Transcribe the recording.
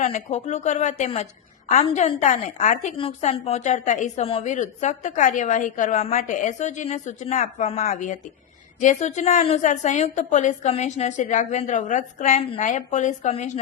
અને ખોખલું કરવા તેમજ આમ જનતાને આર્થિક નુકસાન પહોંચાડતા ઈસમો વિરુદ્ધ સખ્ત કાર્યવાહી કરવા માટે એસઓજીને સૂચના આપવામાં આવી હતી. જે સૂચના અનુસાર સંયુક્ત police commissioner Shri Raghavendra Vats crime, નાયબ પોલીસ કમિશનર.